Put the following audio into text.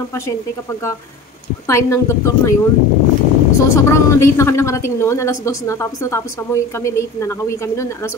Pasyente kapag time ng doktor na yun. So, sobrang late na kami nakarating noon, alas 2 na, tapos natapos kami late na, nakauwi kami noon, alas